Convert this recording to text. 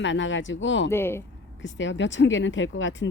많아가지고 네. 글쎄요, 몇천 개는 될 것 같은데.